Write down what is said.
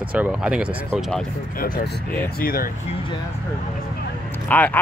A turbo. I think it's a Pro Charger. Pro Charger. Yeah. It's either a huge ass turbo. I